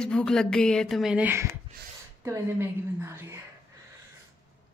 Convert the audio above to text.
भूख लग गई है तो मैंने मैगी बना ली है।